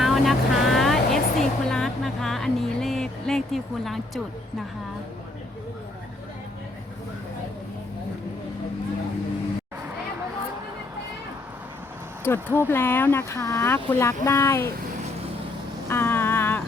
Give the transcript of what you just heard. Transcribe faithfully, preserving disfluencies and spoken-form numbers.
เอานะคะ เอฟ ซี คุณรักนะคะ อันนี้เลขเลขที่คุณรักจุดนะคะ จุดทูบแล้วนะคะ คุณรักได้ อ่า